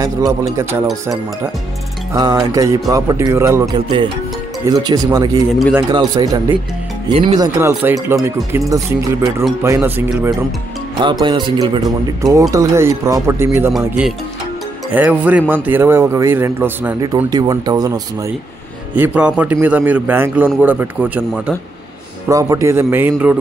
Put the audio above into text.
సాయంత్రం లోపల ఇంకా చాలా వస్తాయన్నమాట. ఇంకా ఈ ప్రాపర్టీ వివరాల్లోకి వెళ్తే ఇది వచ్చేసి మనకి 8 అంకణాల సైట్ అండి. 8 అంకణాల సైట్లో మీకు కింద సింగిల్ బెడ్రూమ్, పైన సింగిల్ బెడ్రూమ్, ఆ పైన సింగిల్ బెడ్రూమ్ అండి. టోటల్గా ఈ ప్రాపర్టీ మీద మనకి ఎవ్రీ మంత్ 21,000 రెంట్లు వస్తున్నాయండి. 21,000 వస్తున్నాయి. ఈ ప్రాపర్టీ మీద మీరు బ్యాంక్ లోన్ కూడా పెట్టుకోవచ్చు అనమాట. ప్రాపర్టీ అయితే మెయిన్ రోడ్.